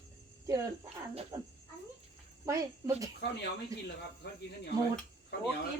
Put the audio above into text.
เจอหน้าแล้วกัน ไม่เมื่อกี้ ข้าวเหนียวไม่กินเหรอครับข้าวกินข้าวเหนียวไห หมด ข้าวเหนียว